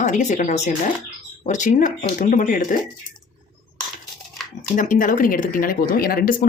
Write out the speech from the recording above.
அதிகம் சேர்க்கணுன்ற அவசியம் இல்லை. ஒரு சின்ன ஒரு துண்டு மட்டும் எடுத்து இந்த அளவுக்கு நீங்கள் எடுத்துக்கிட்டீங்கனாலே போதும். ஏன்னா 2 ஸ்பூன்.